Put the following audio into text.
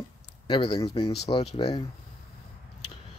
Everything's being slow today.